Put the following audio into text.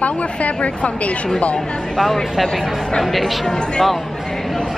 Power Fabric Foundation Balm. Power Fabric Foundation Balm.